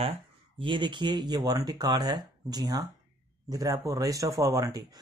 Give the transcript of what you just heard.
ये देखिए, ये वारंटी कार्ड है। जी हाँ, दिख रहा है आपको, register for warranty.